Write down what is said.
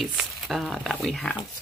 That we have.